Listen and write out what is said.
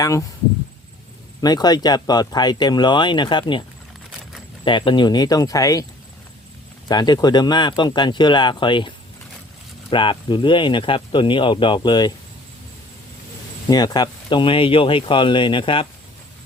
ยัง ไม่ค่อยจะปลอดภัยเต็มร้อยนะครับ เนี่ย แต่กันอยู่นี้ต้องใช้ สารไตรโคเดอร์มาป้องกันเชื้อราคอย ปราบอยู่เรื่อยนะครับต้นนี้ออกดอกเลย เนี่ยครับต้องไม่ให้โยกให้คอนเลยนะครับ